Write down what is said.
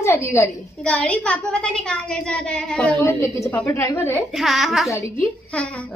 जा रही है गाड़ी? गाड़ी पापा पता नहीं कहाँ ले जा रहे हैं। पापा लेके, पापा ड्राइवर है? हाँ। इस गाड़ी की? हाँ।